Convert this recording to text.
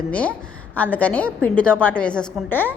అందుకని పిండితో పాటు వేసేసుకుంటే.